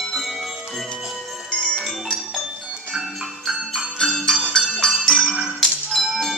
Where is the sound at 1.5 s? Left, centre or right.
Centre.